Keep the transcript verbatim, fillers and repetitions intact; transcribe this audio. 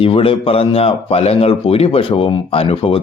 ഇവിടെ പറഞ്ഞ ഫലങ്ങൾ ഭൂരിപക്ഷവും അനുഭവ.